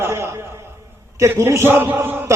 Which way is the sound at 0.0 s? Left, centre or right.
Right.